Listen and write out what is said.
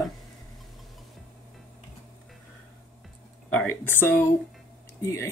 Alright, so